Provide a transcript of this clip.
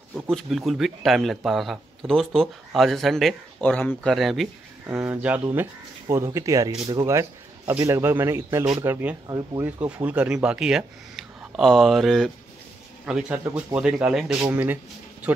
और कुछ बिल्कुल भी टाइम लग पा रहा था। तो दोस्तों आज है संडे और हम कर रहे हैं अभी जादू में पौधों की तैयारी। तो देखो गाइस अभी लगभग मैंने इतने लोड कर दिए हैं, अभी पूरी इसको फुल करनी बाकी है। और अभी छत पे कुछ पौधे निकाले हैं, देखो मम्मी ने।